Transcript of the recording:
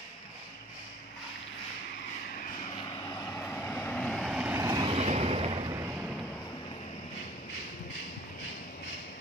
(no speech)